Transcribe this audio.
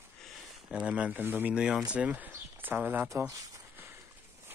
Elementem dominującym całe lato.